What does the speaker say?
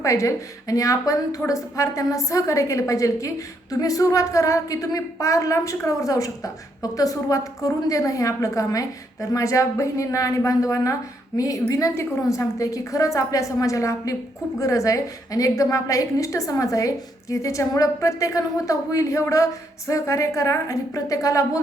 पाहिजे आणि आपण थोडंसं फार त्यांना सहकार्य केलं पाहिजे की तुम्ही सुरुवात करा की तुम्ही पार लांब शिखरावर जाऊ शकता. फक्त सुरुवात करून देणं हे आपलं काम आहे. तर माझ्या बहिणींना आणि बांधवांना मी विनंती करून सांगते की खरंच आपल्या समाजाला आपली खूप गरज आहे आणि एकदम आपला एकनिष्ठ समाज आहे की त्याच्यामुळं प्रत्येकानं होता होईल एवढं सहकार्य करा आणि प्रत्येकाला बोल.